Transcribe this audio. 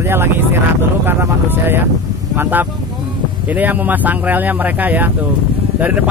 Dia lagi istirahat dulu karena manusia ya. Mantap. Ini yang memasang relnya mereka ya tuh. Dari depan.